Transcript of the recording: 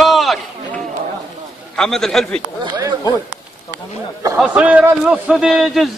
محمد الحلفي. حصيرا للصديق.